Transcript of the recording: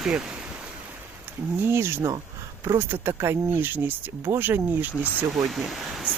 Ніжно, просто така ніжність, Божа ніжність сьогодні.